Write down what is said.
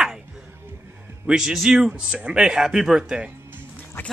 Wishes you, Sam, a happy birthday.